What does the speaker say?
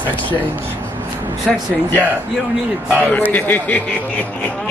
Sex change? Sex change? Yeah. You don't need it. Stay where you are.